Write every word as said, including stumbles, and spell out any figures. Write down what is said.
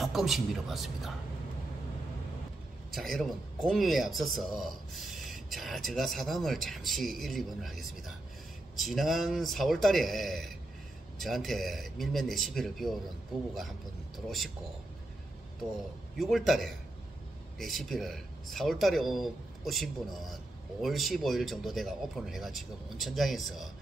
조금씩 밀어봤습니다. 자, 여러분 공유에 앞서서 자, 제가 사담을 잠시 일, 이 분을 하겠습니다. 지난 사월 달에 저한테 밀면 레시피를 배우는 부부가 한 분 들어오시고, 또 유월 달에 레시피를 사월 달에 오신 분은 오월 십오일 정도 돼가 오픈을 해가 지금 온천장에서.